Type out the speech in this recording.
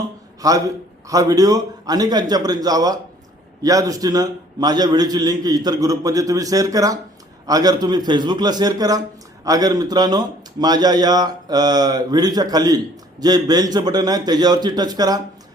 हा व्हिडिओ अनेकांच्यापर्यंत जावा या दृष्टीनं माझ्या व्हिडिओची लिंक इतर ग्रुपमध्ये तुम्ही शेअर करा, अगर तुम्ही फेसबुकला शेअर करा. अगर मित्रांनो, माझ्या या व्हिडिओच्या खाली जे बेलचं बटन आहे त्याच्यावरती टच करा.